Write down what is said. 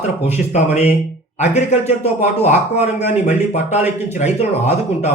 పోషిస్తామని, అగ్రికల్చర్తో పాటు ఆక్వా రంగాన్ని మళ్లీ పట్టాలెక్కించి రైతులను ఆదుకుంటామని.